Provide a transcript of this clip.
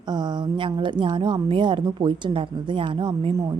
ഞാനും അമ്മയും ആയിരുന്നു പോയിട്ടുണ്ടായിരുന്നത്. ഞാനും അമ്മയും മോനും.